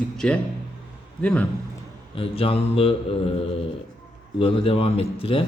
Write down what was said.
Değil mi? Canlılığını devam.